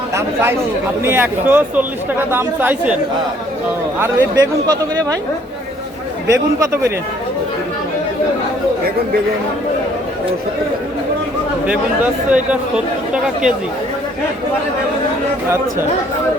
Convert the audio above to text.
দাম চাইছি। আপনি 140 টাকা দাম চাইছেন। ও, আর এই বেগুন কত করে ভাই? বেগুন কত করে? বেগুন বেগুন যাচ্ছে এটা 70 টাকা কেজি। আচ্ছা।